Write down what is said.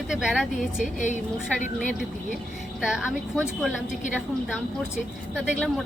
বেড়া দিয়েছে এই মশারির নেট দিয়ে। তা আমি খোঁজ করলাম যে কীরকম দাম পড়ছে, তা দেখলাম।